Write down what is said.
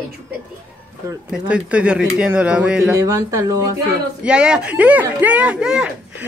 Estoy derritiendo la vela. Levántalo hacia. Ya, ya, ya, ya, ya, ya, ya.